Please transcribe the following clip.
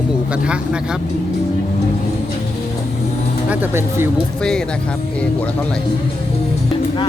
หมูกระทะนะครับ น่าจะเป็น feel บุฟเฟ่นะครับเอหัวละเท่าไหร่